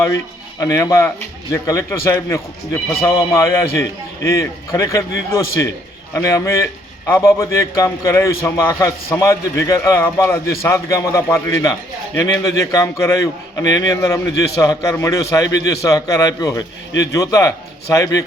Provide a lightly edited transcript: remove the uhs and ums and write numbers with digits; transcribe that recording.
આવી અને એમાં જે કલેક્ટર સાહેબને જે ફસાવવામાં આવ્યા છે એ ખરેખર નિર્દોષ છે. અને અમે આ બાબતે એક કામ કરાયું, આખા સમાજ ભેગા, અમારા જે 7 ગામ હતા પાટડીના, એની અંદર જે કામ કરાયું અને એની અંદર અમને જે સહકાર મળ્યો, સાહેબે જે સહકાર આપ્યો હોય એ જોતા સાહેબે.